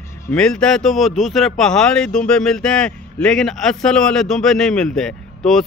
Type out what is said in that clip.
मिलता है तो वो दूसरे पहाड़ी दुम्बे मिलते हैं, लेकिन असल वाले दुम्बे नहीं मिलते। तो।